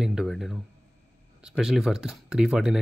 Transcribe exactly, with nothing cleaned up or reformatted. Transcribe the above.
To it, you know, especially for three forty nine.